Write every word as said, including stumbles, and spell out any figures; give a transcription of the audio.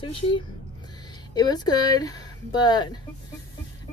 Sushi. It was good, but